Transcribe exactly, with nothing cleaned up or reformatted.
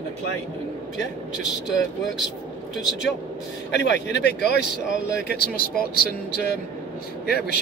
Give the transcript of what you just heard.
A plate, and yeah, just uh, works, does the job. Anyway, in a bit, guys, I'll uh, get to my spots and um, yeah, wish.